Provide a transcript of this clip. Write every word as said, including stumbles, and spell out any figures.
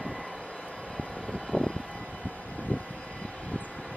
(no speech)